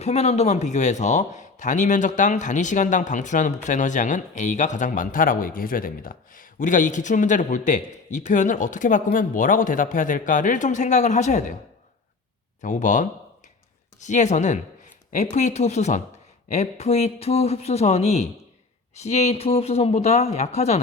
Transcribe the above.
표면 온도만 비교해서 단위 면적당 단위 시간당 방출하는 복사 에너지 양은 A가 가장 많다라고 얘기해줘야 됩니다. 우리가 이 기출문제를 볼 때 이 표현을 어떻게 바꾸면 뭐라고 대답해야 될까를 좀 생각을 하셔야 돼요. 자, 5번. C에서는 Fe2 흡수선, Fe2 흡수선이 Ca2 흡수선보다 약하잖아요.